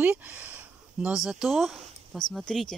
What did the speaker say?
Но зато, посмотрите.